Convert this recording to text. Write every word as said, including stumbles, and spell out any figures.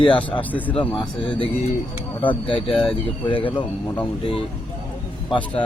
আস- আসতেছিলাম, আসতে এসে দেখি হঠাৎ গাড়িটা এদিকে পড়ে গেল। মোটামুটি পাঁচটা।